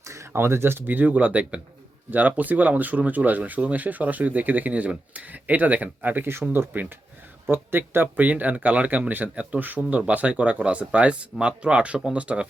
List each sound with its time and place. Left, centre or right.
0.0 s a sound: right
0.3 s speech: right
9.6 s speech: right
10.1 s speech: right